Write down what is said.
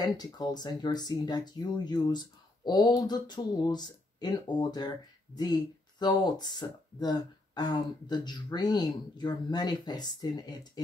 Pentacles, and you're seeing that you use all the tools in order, the thoughts, the dream, you're manifesting it.